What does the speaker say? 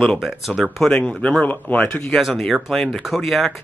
Little bit. So they're putting, remember when I took you guys on the airplane to Kodiak?